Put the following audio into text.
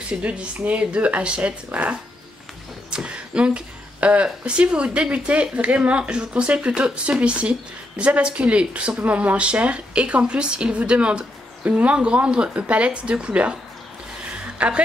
C'est de Disney, de Hachette, voilà. Donc si vous débutez vraiment, je vous conseille plutôt celui-ci. Déjà parce qu'il est tout simplement moins cher et qu'en plus il vous demande une moins grande palette de couleurs. Après